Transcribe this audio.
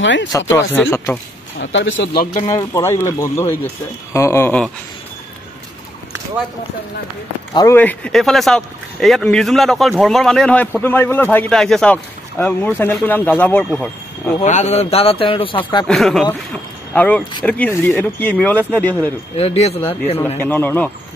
হয়। ছাত্ৰ আছে, ছাত্ৰ। তাৰপিছত লকডাউনৰ পৰাই বোলে বন্ধ হৈ গৈছে। অঁ। আৰু এইফালে চাওক, ইয়াত মিৰ্জুমলাত অকল ধৰ্মৰ মানুহে নহয়, ফটো মাৰিবলৈ ভাইকেইটা আহিছে। চাওক, মোৰ চেনেলটোৰ নাম যাযাবৰ পোহৰ। দাদা, চেনেলটো ছাবস্ক্ৰাইব কৰিব। আৰু এইটো কি মিৰলেছ নে DSLR? এইটো? DSLR। DSLR, কেননৰ ন?